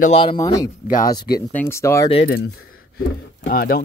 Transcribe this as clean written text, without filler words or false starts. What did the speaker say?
A lot of money, guys, getting things started, and don't.